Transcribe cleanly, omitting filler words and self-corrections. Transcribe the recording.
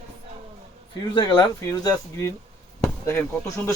ফিরোজা colour, ফিরোজা green. দেখেন কত সুন্দর।